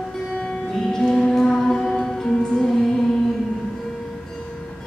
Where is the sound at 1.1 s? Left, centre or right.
Centre.